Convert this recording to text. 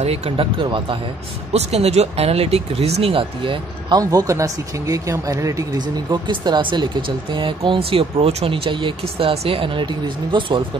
Conduct करवाता है, उसके अंदर जो एनालिटिक रीजनिंग आती है, हम वो करना सीखेंगे कि हम एनालिटिक रीजनिंग को किस तरह से लेके चलते हैं, कौन सी अप्रोच होनी चाहिए, किस तरह से एनालिटिक रीजनिंग को सॉल्व करना।